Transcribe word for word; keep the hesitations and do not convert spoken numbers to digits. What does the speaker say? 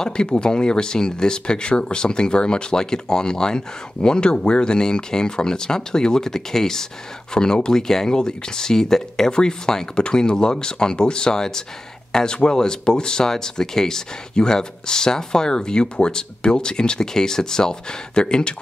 Lot of people who've only ever seen this picture or something very much like it online wonder where the name came from, and it's not until you look at the case from an oblique angle that you can see that every flank between the lugs on both sides, as well as both sides of the case, you have sapphire viewports built into the case itself. They're integrated.